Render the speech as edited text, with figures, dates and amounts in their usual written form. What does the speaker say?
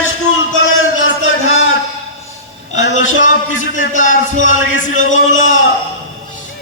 School, college, রাস্তাঘাট, আল্লাহ সব কিছুতে তার ছোঁয়া লেগেছিল মাওলা।